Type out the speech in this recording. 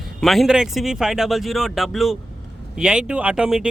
Mahindra XUV 500 W8 automatic.